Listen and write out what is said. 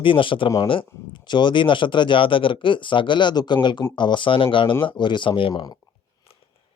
നക്ഷത്രമാണ്. ചോതി നക്ഷത്ര ജാതകർക്ക് സകല ദുഃഖങ്ങൾക്കും അവസാനം കാണുന്ന ഒരു സമയമാണ്.